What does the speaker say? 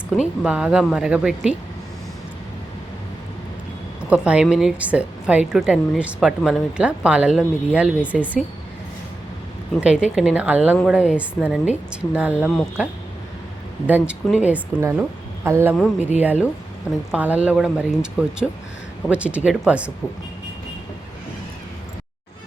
వేసుకుని బాగా మరగబెట్టి ఒక 5 minutes, 5 to 10 minutes పాటు మనం ఇట్లా పాలల్లో మిరియాలు వేసేసి, ఇంకైతే ఇక్కడ నేను అల్లం కూడా వేస్తున్నానండి. చిన్న అల్లం ముక్క దంచుకుని వేసుకున్నాను. అల్లము మిరియాలు మనకి పాలల్లో కూడా మరిగించుకోవచ్చు. ఒక చిటికెడు పసుపు.